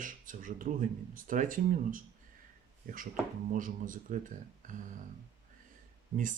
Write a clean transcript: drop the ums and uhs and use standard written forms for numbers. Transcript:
Це вже другий мінус. Третій мінус, якщо тут ми можемо закрити місце.